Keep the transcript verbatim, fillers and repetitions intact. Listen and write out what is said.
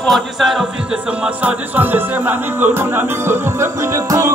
For this side of it, they say my son, this one they say, Mami go run, Mami go run, make we dey go.